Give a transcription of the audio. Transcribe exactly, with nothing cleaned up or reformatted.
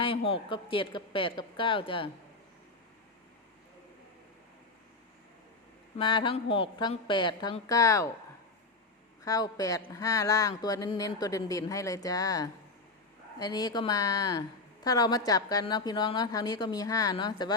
ให้หกกับเจ็ดกับแปดกับเก้าจ้ะ มาทั้งหกทั้งแปดทั้งเก้า เข้าแปดห้าล่างตัวเน้นๆตัวเด่นๆให้เลยจ้า อันนี้ก็มา ถ้าเรามาจับกันเนาะพี่น้องเนาะทางนี้ก็มีห้าเนาะแต่ว่า